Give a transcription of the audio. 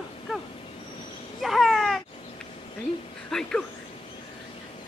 Go. Yeah! Ready? All right, go.